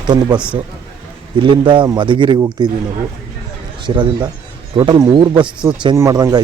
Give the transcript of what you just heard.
ಮತ್ತೊಂದು ಬಸ್ಸು. ಇಲ್ಲಿಂದ ಮಧುಗಿರಿಗೆ ಹೋಗ್ತಿದ್ವಿ ನಾವು ಶಿರಾದಿಂದ. Total 3 bus change ಮಾಡ್ದಂಗೆ.